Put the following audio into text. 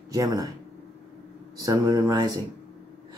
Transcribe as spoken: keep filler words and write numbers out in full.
Gemini, Sun, Moon, and Rising.